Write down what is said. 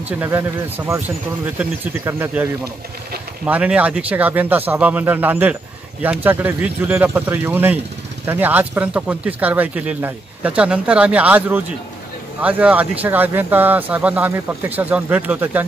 नव्याने समावेशन करून वेतन निश्चिती करण्यात यावी म्हणून माननीय अधीक्षक अभियंता सभा मंडळ नांदेड यांच्याकडे 20 जुलैला पत्र येऊनही त्यांनी आजपर्यंत कोणतीच कारवाई केलेली नाही. त्याच्यानंतर आम्ही आज रोजी अधीक्षक अभियंता साहेबांना आम्ही प्रत्यक्षात जाऊन भेटलो तर त्यांनी.